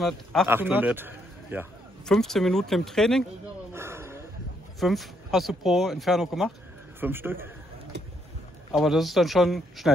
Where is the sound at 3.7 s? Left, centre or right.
Centre.